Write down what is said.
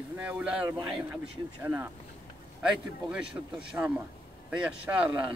לפני אולי 40-50 שנה, הייתי פוגש אותו שמה, וישר לנו.